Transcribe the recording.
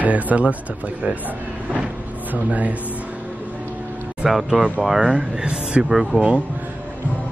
This, I love stuff like this. So nice. This outdoor bar is super cool.